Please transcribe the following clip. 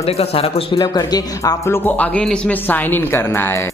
का सारा कुछ फिलअप करके आप लोग को अगेन इसमें साइन इन करना है।